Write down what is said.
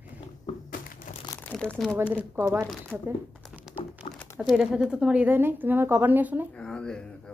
এটা হচ্ছে মোবাইলের কভার সাথে। আচ্ছা, এটার সাথে তো তোমার ইদায় নেই, তুমি আমার কভার নিয়ে আসো না।